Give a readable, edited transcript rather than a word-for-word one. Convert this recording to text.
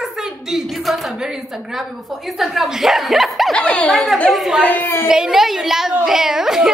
Say D. These ones are very Instagrammable for Instagram girls. When you buy them these ones, They know you love them.